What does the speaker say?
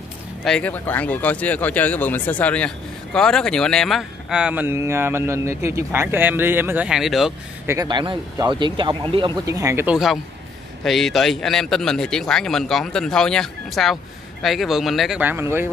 Đây các bạn vừa coi chơi cái vườn mình sơ sơ rồi nha. Có rất là nhiều anh em á, mình kêu chuyển khoản cho em đi, em mới gửi hàng đi được. Thì các bạn nói trời chuyển cho ông biết ông có chuyển hàng cho tôi không? Thì tùy anh em tin mình thì chuyển khoản cho mình, còn không tin thôi nha, không sao. Đây cái vườn mình đây các bạn, mình quay.